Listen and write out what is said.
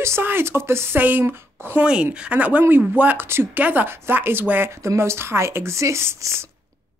Sides of the same coin, and that when we work together, that is where the Most High exists.